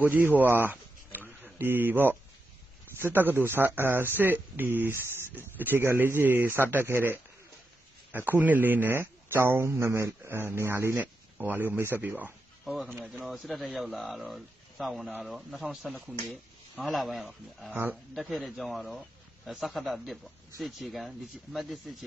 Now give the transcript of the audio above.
ကိုကြီးဟိုဟာဒီပေါ့စစ်တက္ကသိုလ်စစ်ဒီအခြေခံလေးကြီးစတက်ခဲ့တဲ့ခုနှစ်လေးနဲ့ကျောင်းနာမည်နေရာလေးနဲ့ဟိုဟာလေးကိုမိတ်ဆက်ပေးပါအောင်။ ဟုတ်ကဲ့ခင်ဗျာကျွန်တော်စစ်တပ်ထဲရောက်လာတော့စဝင်လာတော့2012ခုနှစ်9လပိုင်းပါခင်ဗျာ။တက်ခဲ့တဲ့ကျောင်းကတော့စခတ1ပေါ့စစ်ခြေခံဒီအမှတ်1စစ်ခြေ